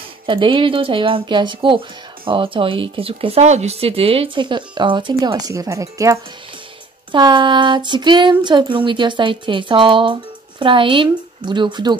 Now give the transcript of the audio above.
자, 내일도 저희와 함께 하시고 저희 계속해서 뉴스들 챙겨가시길 바랄게요. 자, 지금 저희 블록미디어 사이트에서 프라임 무료 구독.